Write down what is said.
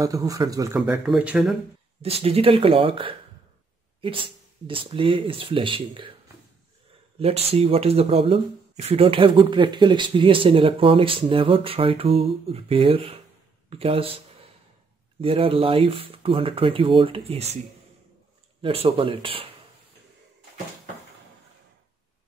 Friends, welcome back to my channel. This digital clock, its display is flashing. Let's see what is the problem. If you don't have good practical experience in electronics, never try to repair, because there are live 220 volt AC. Let's open it.